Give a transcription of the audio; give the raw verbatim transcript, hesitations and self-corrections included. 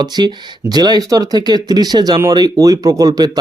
পাচ্ছি, জেলা স্তর থেকে তিরিশে জানুয়ারি ওই প্রকল্পের।